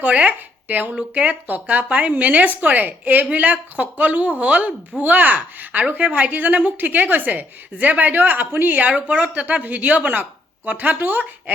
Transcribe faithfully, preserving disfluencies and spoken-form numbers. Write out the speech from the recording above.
কৰে, তেওঁলোকে টকা পাই মেনেজ কৰে। এইবিলাক সকলো হ'ল ভুৱা। আৰু সেই ভাইটিজনে মোক ঠিকেই কৈছে যে বাইদেউ, আপুনি ইয়াৰ ওপৰত এটা ভিডিঅ' বনাওক। কথাটো।